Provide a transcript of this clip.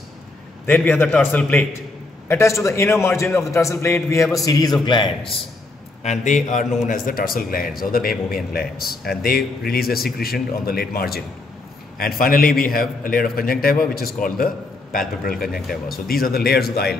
Then we have the tarsal plate. Attached to the inner margin of the tarsal plate, we have a series of glands, and they are known as the tarsal glands or the meibomian glands, and they release a secretion on the lid margin. And finally, we have a layer of conjunctiva, which is called the palpebral conjunctiva. So these are the layers of the eyelid.